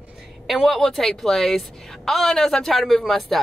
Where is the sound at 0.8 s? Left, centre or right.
Centre.